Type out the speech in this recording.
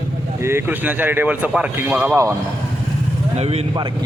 हे कृष्णा चॅरिटेबलचं पार्किंग बघा भावांनो, नवीन पार्किंग.